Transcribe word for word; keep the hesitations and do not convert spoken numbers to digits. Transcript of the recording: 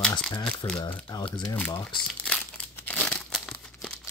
Last pack for the Alakazam box.